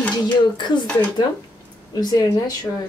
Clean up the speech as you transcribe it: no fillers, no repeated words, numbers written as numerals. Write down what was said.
İyice yağı kızdırdım. Üzerine şöyle.